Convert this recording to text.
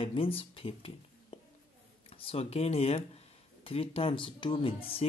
Means 15. So again here 3 times 2 means 6.